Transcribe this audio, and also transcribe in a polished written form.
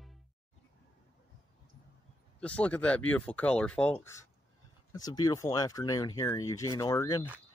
Just look at that beautiful color, folks. It's a beautiful afternoon here in Eugene, Oregon.